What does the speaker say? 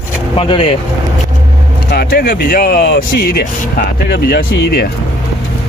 放这里，啊，这个比较细一点啊，这个比较细一点。